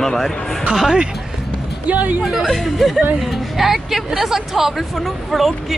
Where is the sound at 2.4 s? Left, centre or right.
Centre.